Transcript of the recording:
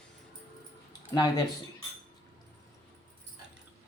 నాకు తెలిసి.